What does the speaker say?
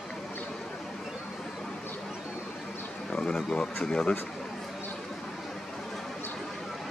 I'm going to go up to the others.